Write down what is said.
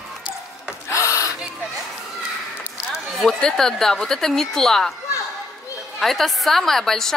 Вот это да, вот это метла. А это самая большая.